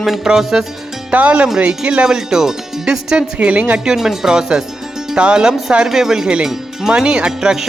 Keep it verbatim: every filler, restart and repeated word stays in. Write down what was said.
Process, தாளம் Reiki level two, distance healing attunement process, தாளம் survival healing, money attraction.